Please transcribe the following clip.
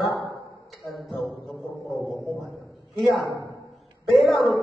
ቀንተው ተቆርቁረው መቆም አለባቸው። ይሄ በሌላ።